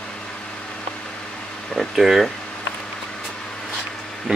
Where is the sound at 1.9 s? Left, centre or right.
Centre.